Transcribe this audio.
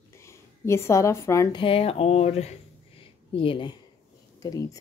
ये सारा फ्रंट है और ये लें करीब।